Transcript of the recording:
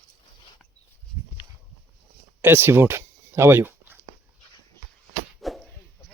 80 ફૂટ આ બાજુ.